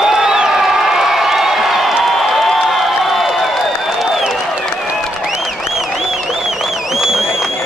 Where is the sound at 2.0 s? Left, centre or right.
Centre.